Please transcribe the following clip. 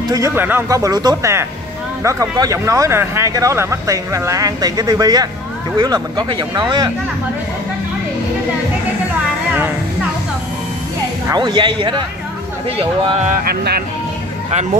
Thứ nhất là nó không có Bluetooth nè, nó không có giọng nói nè, hai cái đó là mất tiền, là ăn tiền cái tivi á. Chủ yếu là mình có cái giọng nói á. Đó là Bluetooth kết nối thì cái loa đấy không? Đâu có cần cái gì. Không có dây gì hết á. Thí dụ anh muốn.